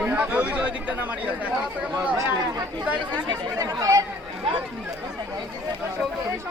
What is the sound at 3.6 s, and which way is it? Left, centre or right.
Speech, right.